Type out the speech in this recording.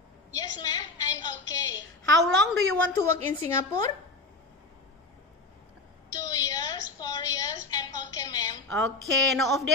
Yes, ma'am, I'm okay. How long do you want to work in Singapore? 2 years, 4 years, I'm okay, ma'am. Okay, no off day.